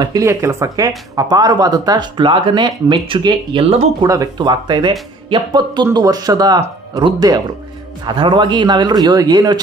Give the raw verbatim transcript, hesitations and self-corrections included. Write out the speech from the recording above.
ಮಹಿಳೆಯ ಕೆಲಸಕ್ಕೆ ಅಪಾರವಾದಂಥ ಶ್ಲಾಘನೆ, ಮೆಚ್ಚುಗೆ ಎಲ್ಲವೂ ಕೂಡ ವ್ಯಕ್ತವಾಗ್ತಾ ಇದೆ. ಎಪ್ಪತ್ತೊಂದು ವರ್ಷದ ವೃದ್ಧೆ ಅವರು. ಸಾಧಾರಣವಾಗಿ ನಾವೆಲ್ಲರೂ ಏನು ಯೋಚನೆ.